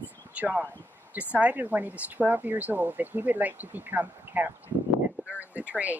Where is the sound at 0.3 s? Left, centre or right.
Right.